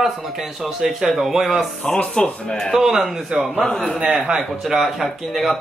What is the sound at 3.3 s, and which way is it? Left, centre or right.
Speech, right.